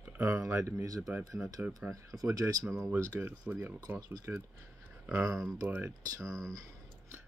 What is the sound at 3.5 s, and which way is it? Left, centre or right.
Speech, right.